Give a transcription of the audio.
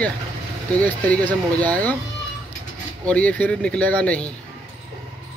है। तो ये इस तरीके से मुड़ जाएगा और ये फिर निकलेगा नहीं।